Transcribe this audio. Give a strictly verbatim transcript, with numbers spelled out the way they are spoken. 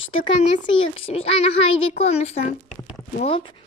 Toka nasıl yakışmış? Anne harika olmuşsun. Hop.